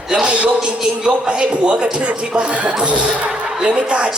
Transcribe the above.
แล้วไม่ยกจริง ๆ ยกไปให้ผัวกระทืบที่บ้าน เลยไม่กล้า